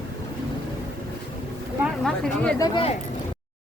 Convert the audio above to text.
মাছের ইয়ে দেবে।